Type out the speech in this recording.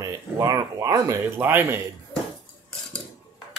Limeade.